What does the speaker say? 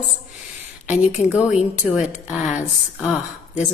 And you can go into it as, this